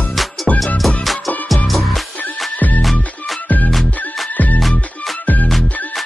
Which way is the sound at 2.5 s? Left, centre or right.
Left.